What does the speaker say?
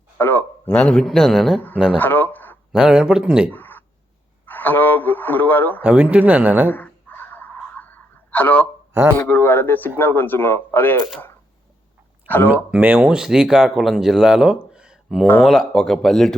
Hello. నాన్న వింటున్నాను నాన్న. నాన్న. హలో. నాన్న వినపడుతుంది. హలో గురుగారు. వింటున్నాను నాన్న. హలో గురుగారు, అదే సిగ్నల్ కొంచెము అదే. హలో. మేము శ్రీకాకుళం జిల్లాలో మూల ఒక పల్లెటూరు.